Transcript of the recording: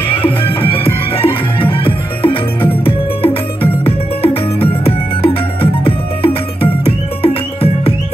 (no speech)